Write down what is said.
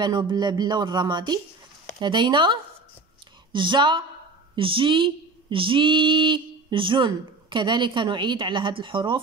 باللون الرمادي. لدينا جا، جي، جي، جن. كذلك نعيد على هذه الحروف.